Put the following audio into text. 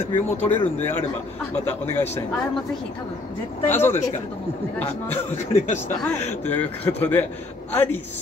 タビューも取れるんであれば、またお願いしたいんで。あ、もうぜひ、多分絶対あ、そうですか。 OK すると思うんで、お願いします。わかりました。はい。ということで、アリス。